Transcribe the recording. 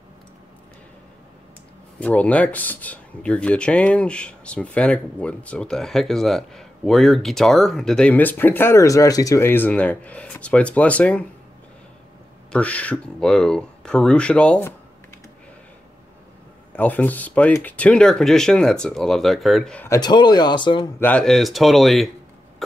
World Next, Geargia Change, Symphonic, what the heck is that? Warrior Guitar? Did they misprint that, or is there actually two A's in there? Spite's Blessing. Whoa. Perushadol. Elfin Spike. Toon Dark Magician. I love that card. A totally awesome. That is totally